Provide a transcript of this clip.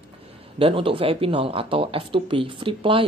Dan untuk VIP 0 atau F2P free player.